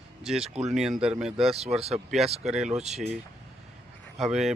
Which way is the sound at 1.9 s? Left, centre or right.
Centre.